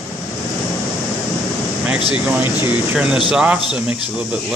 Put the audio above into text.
I'm actually going to turn this off so it makes it a little bit